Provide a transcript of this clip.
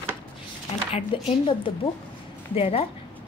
And at the end of the book there are